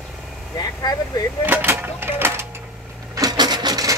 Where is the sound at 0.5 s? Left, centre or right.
Left.